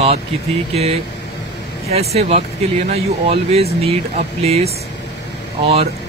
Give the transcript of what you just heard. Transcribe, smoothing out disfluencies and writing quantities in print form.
बात की थी कि ऐसे वक्त के लिए ना you always need a place और।